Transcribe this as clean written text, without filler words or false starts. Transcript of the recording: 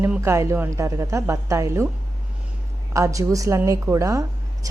నిమ్మకాయలు అంటారు కదా, బత్తాయిలు, ఆ జ్యూస్లన్నీ కూడా.